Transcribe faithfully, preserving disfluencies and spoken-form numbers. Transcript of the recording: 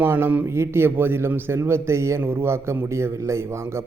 வருமானம் ஈட்டிய போதிலும் செல்வத்தை ஏன் உருவாக்க முடியவில்லை? வாங்க.